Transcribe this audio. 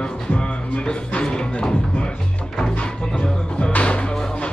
Potem to już całe.